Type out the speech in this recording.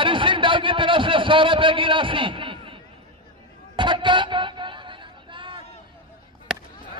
हरि सिंह दाऊ की तरफ से 100 रुपए की राशि। छक्का।